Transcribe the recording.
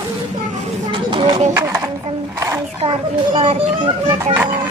ये देखो फ्रेंड्स, हम स्कॉर्पियो कार।